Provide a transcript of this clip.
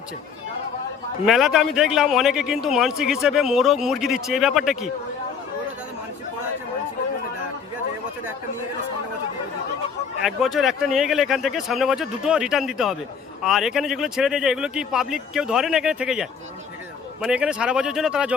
মেলাতে আমি দেখলাম অনেকে কিন্তু মানসিক হিসেবে মোরগ মুরগি দিচ্ছে, এই ব্যাপারটা কি? এক বছর একটা নিয়ে গেলে এখান থেকে সামনের বছর দুটো রিটার্ন দিতে হবে। আর এখানে যেগুলো ছেড়ে দিয়ে যায় এগুলো কি পাবলিক কেউ ধরে না, এখানে থেকে যায়? মানে এখানে সারা বছর জন্য তারা।